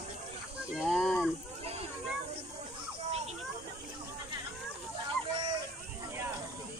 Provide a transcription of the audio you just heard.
Yan.